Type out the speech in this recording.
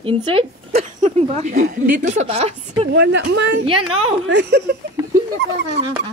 Insert. Ba? Dito sa taas. Wala man. Yan oh.